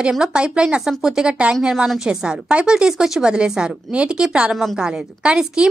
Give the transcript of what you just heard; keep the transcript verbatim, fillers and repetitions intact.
ఆధ్వర్యంలో pipe line అసంపూర్తిగా tank నిర్మాణం చేశారు. పైపులు తీసుకొచ్చి వదిలేశారు. నేటికీ ప్రారంభం కాలేదు. కానీ స్కీమ్.